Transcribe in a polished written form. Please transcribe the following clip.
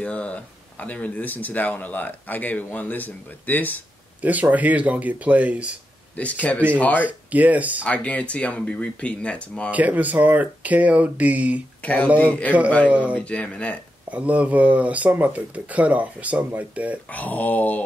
I didn't really listen to that one a lot. I gave it one listen, but this right here is gonna get plays. This Kevin's Heart. Yes. I guarantee I'm gonna be repeating that tomorrow. Kevin's Heart, KOD. KOD, everybody gonna be jamming that. I love something about the cutoff or something like that. Oh.